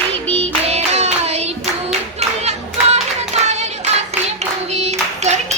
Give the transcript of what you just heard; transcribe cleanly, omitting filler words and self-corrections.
ബീബി. നേരായി പൂത്തുള്ള വാഹിദത്തായൊരു ആസിയ പൂവി. സ്വർഗ.